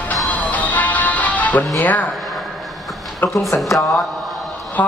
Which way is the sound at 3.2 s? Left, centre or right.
Left.